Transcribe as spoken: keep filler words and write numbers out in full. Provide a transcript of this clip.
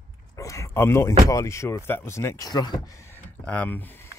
I'm not entirely sure if that was an extra. Um,